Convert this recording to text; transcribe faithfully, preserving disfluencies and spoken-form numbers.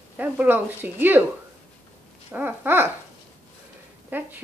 That belongs to you. Uh-huh. That's